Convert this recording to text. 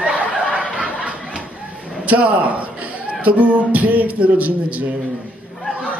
Tak, to był piękny rodzinny dzień.